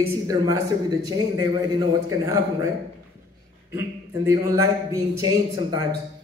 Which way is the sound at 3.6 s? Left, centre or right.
Centre.